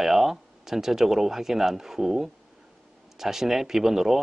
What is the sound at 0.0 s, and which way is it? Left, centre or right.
Speech, centre.